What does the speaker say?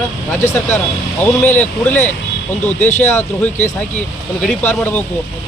ರಾಜ್ಯ ಸರ್ಕಾರ ಅವನ ಮೇಲೆ ಕೂಡಲೇ ಒಂದು ದೇಶ ದ್ರೋಹಿ ಕೇಸ್ ಹಾಕಿ ಒಂದು ಗಡಿ ಪಾರು ಮಾಡಬೇಕು.